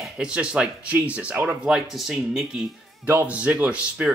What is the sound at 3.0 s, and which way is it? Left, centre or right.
Speech, right.